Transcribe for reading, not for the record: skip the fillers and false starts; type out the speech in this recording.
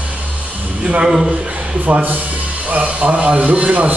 You know, if I look and I